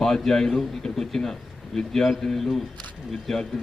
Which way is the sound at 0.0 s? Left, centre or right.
Centre.